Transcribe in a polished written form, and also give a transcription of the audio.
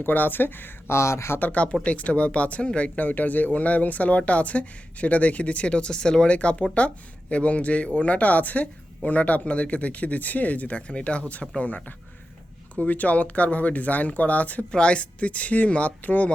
করা আছে। আর হাতার কাপড়টা এক্সট্রাভাবে পাচ্ছেন। রাইট now এটার যে ওড়না এবং সালোয়ারটা আছে সেটা দেখিয়ে দিচ্ছি। এটা হচ্ছে সালোয়ারের কাপড়টা এবং যে ওড়নাটা আছে ওড়নাটা আপনাদেরকে দেখিয়ে দিচ্ছি। এই যে দেখেন, এটা হচ্ছে আপনার ওড়নাটা, খুবই চমৎকারভাবে ডিজাইন করা আছে। প্রাইস দিচ্ছি মাত্র।